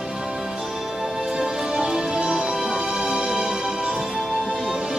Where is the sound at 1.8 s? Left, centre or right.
Right.